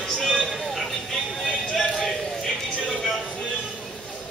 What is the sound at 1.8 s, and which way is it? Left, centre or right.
Clip-clop, centre.